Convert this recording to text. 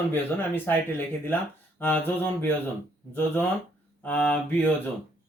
বিয়োজন আমি সাইটে লিখে দিলাম, যোজন বিয়োজন, যোজন বিয়োজন।